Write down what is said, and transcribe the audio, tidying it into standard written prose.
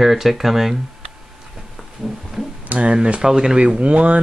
Heretic coming. And there's probably going to be one